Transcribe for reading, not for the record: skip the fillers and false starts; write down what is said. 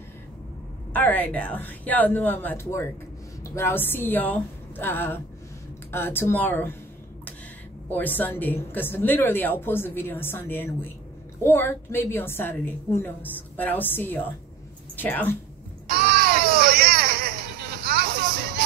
All right, now y'all know I'm at work, but I'll see y'all tomorrow or Sunday, because literally I'll post the video on Sunday anyway, or maybe on Saturday, who knows. But I'll see y'all. Ciao. Oh, yeah.